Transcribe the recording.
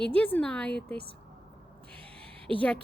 І дізнаєтесь, як.